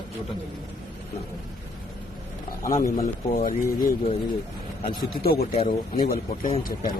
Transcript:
ఇవ్వటం జరిగింది. అన్న, మిమ్మల్ని అది ఇది అది సుత్తితో కొట్టారు అని వాళ్ళు కొట్టలేదని చెప్పారు.